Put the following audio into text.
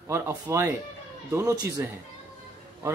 और अफवाहें दोनों चीज़ें हैं। और।